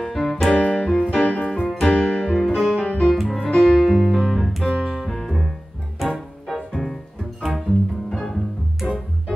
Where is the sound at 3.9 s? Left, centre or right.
Centre.